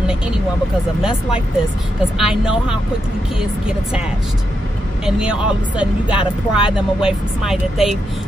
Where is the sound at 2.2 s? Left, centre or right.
Centre.